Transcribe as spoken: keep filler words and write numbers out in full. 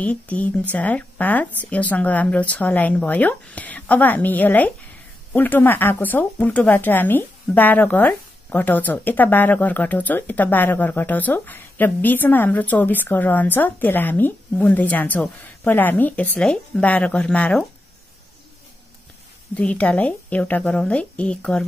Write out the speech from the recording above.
तीन चार पाँच, योसँग हाम्रो छ लाइन भयो। अब हामी यसलाई उल्टोमा आएको छौँ, उल्टोबाट हामी बाह्र घर घटाउँछौँ, यता बाह्र घर घटाउँछौँ, यता बाह्र घर घटाउँछौँ र बीचमा हाम्रो चौबिस घर रहन्छ, त्यसलाई हामी बुन्दै जान्छौँ। पहिला हामी यसलाई बाह्र घर मारौँ, दुईटालाई एउटा गराउँदै एक घर।